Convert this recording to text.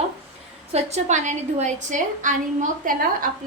स्वच्छ पाण्याने धुवायचे आणि मग त्याला आपल्या.